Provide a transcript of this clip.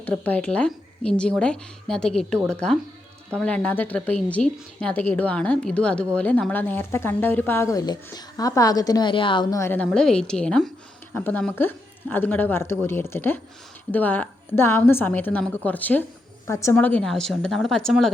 ട്രിപ്പായിട്ടുള്ള ഇഞ്ചിയും കൂടെ ഇതിനകത്തേക്ക് ഇട്ട് കൊടുക്കാം. അപ്പോൾ നമ്മൾ രണ്ടാമത്തെ ട്രിപ്പ് ഇഞ്ചി ഇതിനകത്തേക്ക് ഇടുവാണ്. ഇതും അതുപോലെ നമ്മൾ ആ നേരത്തെ കണ്ട ഒരു പാകമില്ലേ, ആ പാകത്തിന് വരെ ആവുന്ന വരെ നമ്മൾ വെയിറ്റ് ചെയ്യണം. അപ്പോൾ നമുക്ക് അതും കൂടെ വറുത്ത് കോരിയെടുത്തിട്ട് ഇതാവുന്ന സമയത്ത് നമുക്ക് കുറച്ച് പച്ചമുളകിന് ആവശ്യമുണ്ട്. നമ്മൾ പച്ചമുളക്.